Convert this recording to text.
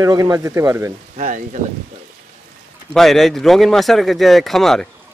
রঙিন মাছ দিতে পারবেন? হ্যাঁ, ইনশাল্লাহ দিতে পারবো। ভাই, এই রঙিন মাছের যে খামার,